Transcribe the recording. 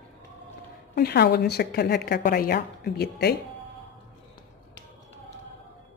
ونحاول نشكل هكا كريه بيدي.